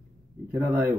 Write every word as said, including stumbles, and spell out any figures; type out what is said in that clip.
이 캐나다의.